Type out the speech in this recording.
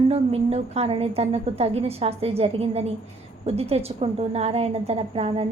మిన్నూ కానని తనకు తగిన శాస్తి జరిగిందని బుద్ధి తెచ్చుకుంటూ నారాయణ తన ప్రాణాన్ని.